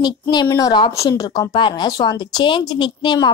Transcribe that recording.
நிக் நேம்னு ஒரு ஆப்ஷன் இருக்கும் பாருங்க. ஸோ அந்த change nick name.